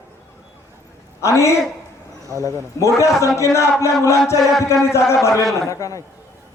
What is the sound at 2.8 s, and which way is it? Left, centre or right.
A man's voice, left.